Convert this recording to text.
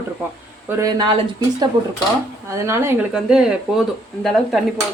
போட்டிருக்கோம். ஒரு 4-5 பீஸ் தான் போட்டிருக்கோம். அதனால எங்களுக்கு வந்து போதும், இந்த அளவுக்கு தண்ணி போதும்.